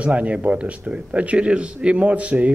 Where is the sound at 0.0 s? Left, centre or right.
Right.